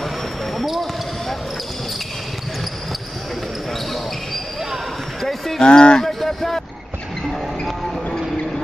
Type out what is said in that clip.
One more. JC, make that pass.